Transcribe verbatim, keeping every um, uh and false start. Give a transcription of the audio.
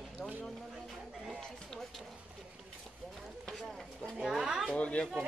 No, no, no, no, no, muchísimo esto. Ya no es pura. Todo, todo el día.